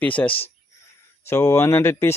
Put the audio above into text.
pieces. So 100 pieces.